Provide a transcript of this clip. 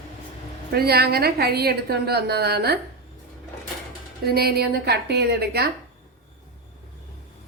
അപ്പോൾ ഞാൻ അങ്ങനെ കഴുകിയെടുത്തുകൊണ്ട് വന്നതാണ്. ഇതിനെ ഇനി ഒന്ന് കട്ട് ചെയ്തെടുക്കാം.